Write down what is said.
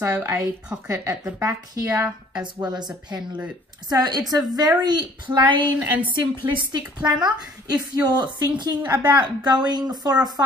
A pocket at the back here, as well as a pen loop. So it's a very plain and simplistic planner. If you're thinking about going for a